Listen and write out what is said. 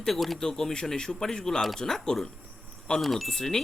গঠিত কমিশনের সুপারিশগুলো আলোচনা করুন। অনুন্নত শ্রেণী।